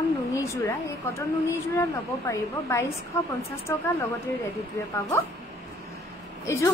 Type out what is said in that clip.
নুনি যোৰা, এই কটন নুনি যোৰা ল'ব পাৰিব 2250 টকা, লগতে ৰেডি টু পাব। এইযোৰ।